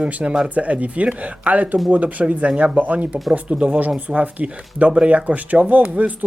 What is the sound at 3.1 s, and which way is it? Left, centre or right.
Speech, right.